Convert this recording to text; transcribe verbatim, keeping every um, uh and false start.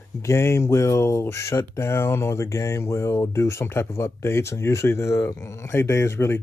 Game will shut down or the game will do some type of updates, and usually the Hay Day is really